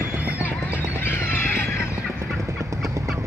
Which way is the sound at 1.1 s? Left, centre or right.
Left.